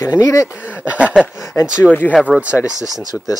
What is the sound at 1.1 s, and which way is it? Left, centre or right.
Speech, centre.